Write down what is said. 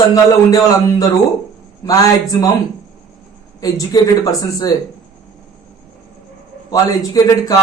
సంఘాల్లో ఉండే వాళ్ళందరూ మ్యాక్సిమం ఎడ్యుకేటెడ్ పర్సన్సే. వాళ్ళు ఎడ్యుకేటెడ్.